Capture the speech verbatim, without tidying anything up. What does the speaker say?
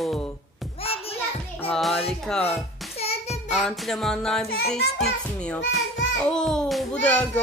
Harika. Antrenmanlar bizde hiç bitmiyor. Oo, bu da.